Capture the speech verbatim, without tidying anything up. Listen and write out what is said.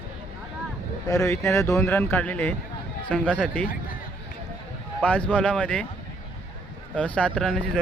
तर रोहितने आता दोन रन काढलेले आहेत संघासाठी. पाच बॉलामध्ये अ, सात रनाची.